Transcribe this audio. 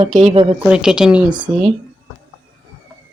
এইভাবে করে কেটে নিয়েছি।